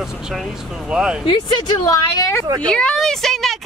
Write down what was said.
Some Chinese food. Why? You're such a liar. You're only saying that.